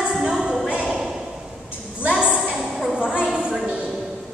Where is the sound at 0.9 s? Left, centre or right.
Centre.